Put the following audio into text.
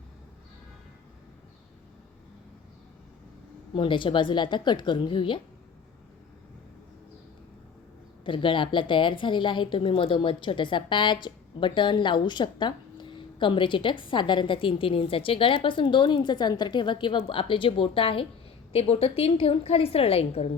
मोंढ्याच्या बाजूला आता कट करून घेऊया. तर गळा आपला तयार झालेला आहे. तुम्ही मधोमध छोटासा पॅच बटन लावू शकता. कमरेचे टक्स साधारणतः 3-3 इंचाचे, गळ्यापासून 2 इंचाचं अंतर ठेवा किंवा आपले जे बोटं आहे ते बोटं 3 ठेवून खाली सरळ लाईन करून.